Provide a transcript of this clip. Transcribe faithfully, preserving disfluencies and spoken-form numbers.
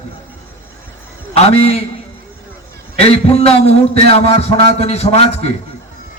আমি এই পূর্ণ মুহূর্তে আমার সনাতনী সমাজকে।